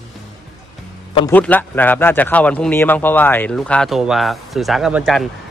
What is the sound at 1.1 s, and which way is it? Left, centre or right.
A man's voice, centre.